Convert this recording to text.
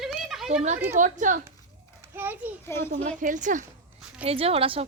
তোমরা কি করছো? তোমরা খেলছো? এই যে ওরা সব।